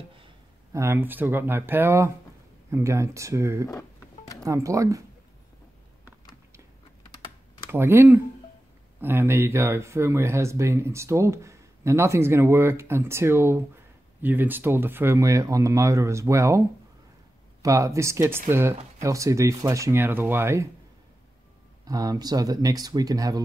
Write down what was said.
We've still got no power. I'm going to unplug, plug in, and there you go. Firmware has been installed. Now nothing's going to work until you've installed the firmware on the motor as well, but this gets the LCD flashing out of the way so that next we can have a